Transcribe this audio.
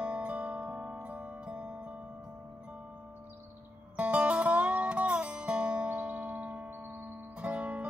(no speech)